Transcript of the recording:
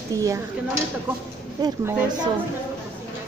Tía. Que no les tocó. Hermoso.